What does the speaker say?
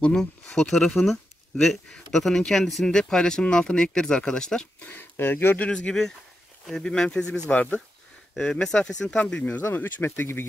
Bunun fotoğrafını ve datanın kendisini de paylaşımın altına ekleriz arkadaşlar. Gördüğünüz gibi bir menfezimiz vardı. Mesafesini tam bilmiyoruz ama 3 metre gibi.